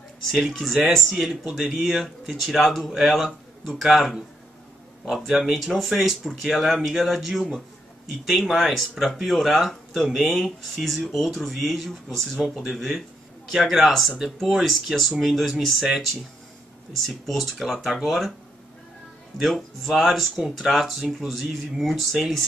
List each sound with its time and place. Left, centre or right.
0.3 s speech: centre
19.3 s speech: centre